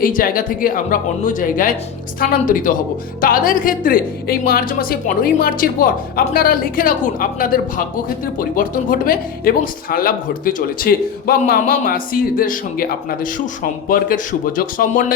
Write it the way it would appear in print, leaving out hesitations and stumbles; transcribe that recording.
এই জায়গা থেকে আমরা অন্য জায়গায় স্থানান্তরিত হব। তাদের ক্ষেত্রে এই মার্চ মাসে 15ই মার্চের পর আপনারা লিখে রাখুন, আপনাদের ভাগ্যক্ষেত্রে পরিবর্তন ঘটবে এবং স্থান লাভ ঘটতে চলেছে, বা মামা মাসিদের সঙ্গে আপনাদের সুসম্পর্কের শুভযোগ সমন্বয়।